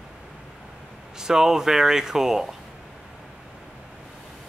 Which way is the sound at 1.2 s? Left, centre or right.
Centre.